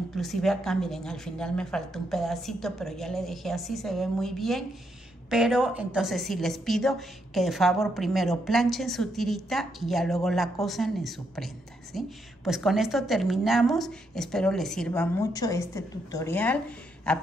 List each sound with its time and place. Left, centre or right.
0.1 s a woman's voice: centre